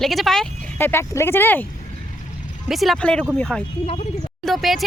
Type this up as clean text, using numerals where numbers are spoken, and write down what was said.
লেগেছে পায়ে? এই প্যাক লেগেছে রে, বেশি লাফালে এরকমই হয়। তো পেয়েছে।